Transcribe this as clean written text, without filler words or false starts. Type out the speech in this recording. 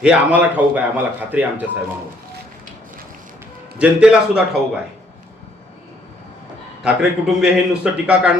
हे आम्हाला ठाऊक आहे, आम्हाला खात्री आहे आमच्या साहेबांवर, जनतेला सुद्धा ठाऊक आहे. ठाकरे कुटुंबीय हे नुसतं टीका काढणार.